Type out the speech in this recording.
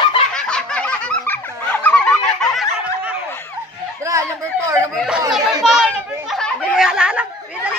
Tara, number 4, number 4. Number 4, number 4. Hindi ko alala. Dali.